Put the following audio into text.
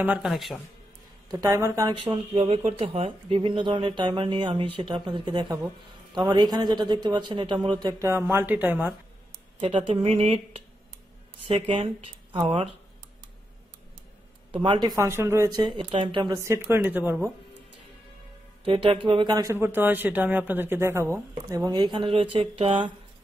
Timer connection. তো timer connection কীভাবে করতে হয়, বিভিন্ন ধরনের টাইমার নিয়ে আমি সেটা আপনাদেরকে দেখাবো। তো আমার এখানে যেটা দেখতে পাচ্ছেন এটা মূলত একটা মাল্টি টাইমার। এটাতে minute, second, hour, তো মাল্টি ফাংশন রয়েছে। এই টাইমটা আমরা সেট করে নিতে পারবো। তো এটা কিভাবে কানেকশন করতে হয় সেটা আমি আপনাদেরকে দেখাবো। এবং এইখানে রয়েছে একটা